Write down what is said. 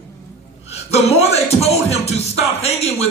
The more they told him to stop hanging with